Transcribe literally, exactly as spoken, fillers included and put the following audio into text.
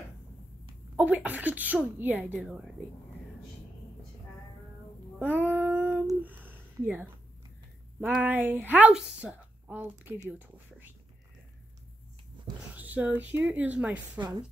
Oh wait, I forgot to show you. Yeah, I did already. Um, yeah. My house! I'll give you a tour first. So here is my front.